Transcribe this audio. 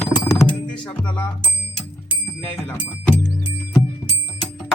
भिंती शब्दाला न्याय दिला आपण.